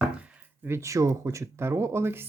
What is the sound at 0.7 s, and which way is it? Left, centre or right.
Speech, right.